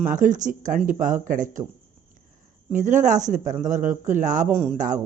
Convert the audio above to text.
மகிழ்ச்சி கண்டிப்பாக கிடைக்கும். மிதுன ராசியில் பிறந்தவர்களுக்கு லாபம் உண்டாகும்.